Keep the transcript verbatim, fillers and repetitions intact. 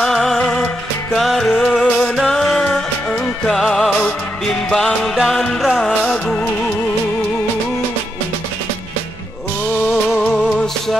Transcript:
Karena engkau bimbang dan ragu. Oh.